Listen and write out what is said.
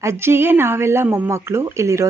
ಅಜ್ಜಿಗೆ ನಾವೆಲ್ಲ ಮೊಮ್ಮಕ್ಕಳು. ಇಲ್ಲಿರೋ.